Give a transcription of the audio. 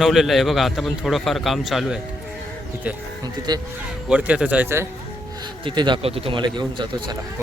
बनवलेलं आहे बघा. आता पण थोडंफार काम चालू आहे तिथे. मग तिथे वरती आता जायचं आहे, तिथे दाखवतो तुम्हाला, घेऊन जातो, चला.